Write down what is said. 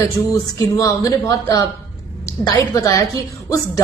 Juice, किनुआ, उन्होंने बहुत diet बताया कि उस।